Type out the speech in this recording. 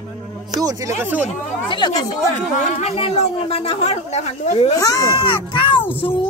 ศูนย์ สิเหลือก็ศูนย์ สิเหลือก็ศูนย์ มันลงมานะฮะ แล้วหันด้วย 590